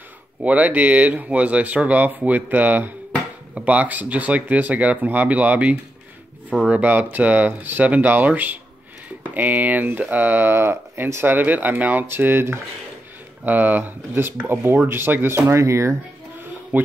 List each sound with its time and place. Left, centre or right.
0.4 s speech: right
11.3 s speech: right
13.4 s speech: right
15.6 s speech: right
16.7 s speech: right